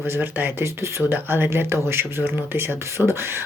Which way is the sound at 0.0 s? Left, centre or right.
Right.